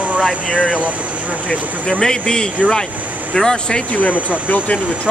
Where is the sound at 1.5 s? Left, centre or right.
Left.